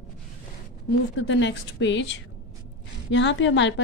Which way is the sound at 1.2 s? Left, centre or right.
Left.